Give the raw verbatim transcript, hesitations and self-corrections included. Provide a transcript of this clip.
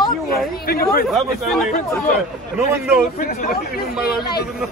Fingerprints. Fingerprints as well. No one knows. Even my wife doesn't know.